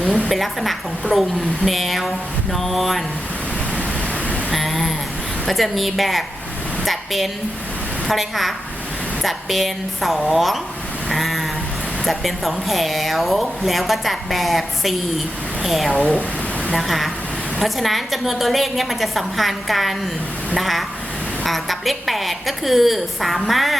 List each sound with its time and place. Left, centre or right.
0.3 s speech: centre
4.5 s a sound: centre
5.5 s a woman's voice: centre
11.1 s a sound: centre
12.0 s speech: centre
16.0 s speech: left
16.7 s speech: centre